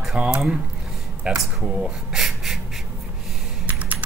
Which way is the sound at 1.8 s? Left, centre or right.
Centre.